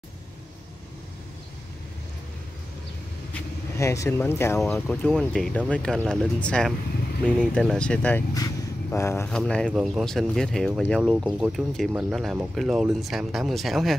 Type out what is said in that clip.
Hey, xin mến chào cô chú anh chị đến với kênh là Linh Sam Mini TNCT. Và hôm nay vườn con xin giới thiệu và giao lưu cùng cô chú anh chị mình đó là một cái lô Linh Sam 86 ha.